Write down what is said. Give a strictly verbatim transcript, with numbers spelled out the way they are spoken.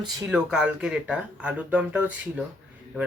ছিল কালকের, এটা আলুর দমটাও ছিল। এবার।